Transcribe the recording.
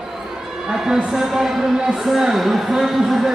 Atenção para a premiação, Infanto Juvenil.